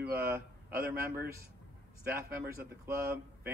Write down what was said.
Other members, staff members at the club,